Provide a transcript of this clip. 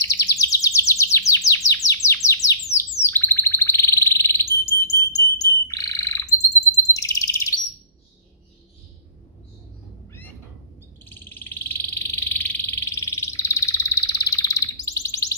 (no speech)